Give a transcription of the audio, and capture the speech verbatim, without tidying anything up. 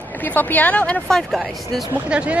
Heb je Vapiano en een Five Guys. Dus mocht je daar zin in